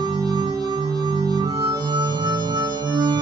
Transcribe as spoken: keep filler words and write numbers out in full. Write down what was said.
(no speech)